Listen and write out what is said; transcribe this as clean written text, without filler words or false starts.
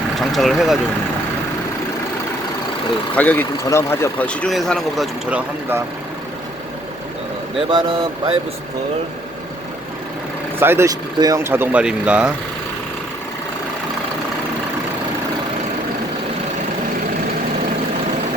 장착을 해가지고 옵니다. 가격이 좀 저렴하죠. 시중에서 사는 것보다 좀 저렴합니다. 레바는 5 spool side shift형 자동발입니다.